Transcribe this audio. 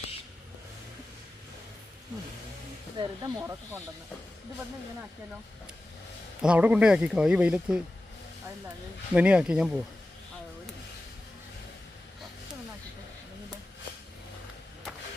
വെറുതെ മുറൊക്കെ കൊണ്ടുവന്ന് ഇത് ഇവിടുന്ന് ഇങ്ങനെ ആക്കിയാലോ? അത് അവിടെ കൊണ്ടുപോയി ആക്കിക്കോ. ഈ വെയിലത്ത്. അതല്ല, അത് നനിയാക്കി ഞാൻ പോവാം. ആ, ഒരു കുറച്ചൊന്ന് ആക്കിയിട്ട് അല്ലെങ്കിൽ.